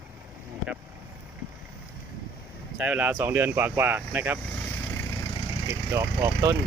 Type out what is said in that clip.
นี่ครับ ใช้เวลา 2 เดือนกว่าๆนะครับ ติดดอกออกต้น